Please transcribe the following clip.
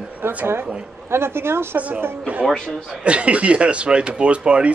At some point. Anything else? Anything? Divorces? Yes, right. Divorce parties.